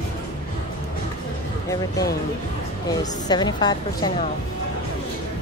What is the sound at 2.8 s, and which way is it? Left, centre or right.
Speech, centre.